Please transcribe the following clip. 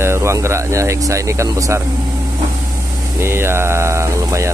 Ruang geraknya Hexa ini kan besar. Ini yang lumayan.